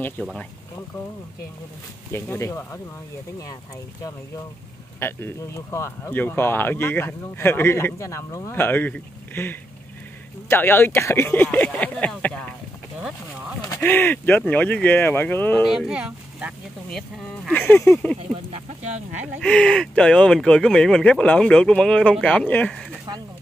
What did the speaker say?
Nhét vô bạn ơi. Con chen vô đi. Chen vô đi. Vô ở đi mà về tới nhà thầy cho mày vô. À, ừ. Vô kho ở. Vô kho ở gì á. Lạnh luôn, thầy lạnh cho nằm luôn á. Ừ. Trời ơi trời. Trời chết nhỏ luôn. Chết nhỏ dưới ghe bạn ơi. Em thấy không? Đặt vô tội nghiệp Hải. Thầy mình đặt hết trơn, Hải lấy. Trời ơi mình cười cái miệng mình khép lại không được luôn mọi người, thông cảm nha.